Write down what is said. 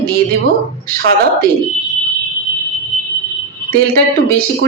দিয়ে দেব সাদা তেল। তেলটা একটু বেশি করে।